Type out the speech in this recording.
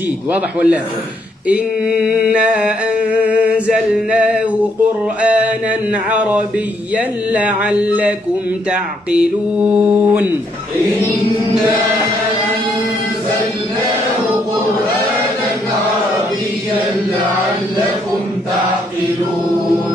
واضح ولا؟ إنا أنزلناه قرآنا عربيا لعلكم تعقلون. إنا أنزلناه قرآنا عربيا لعلكم تعقلون.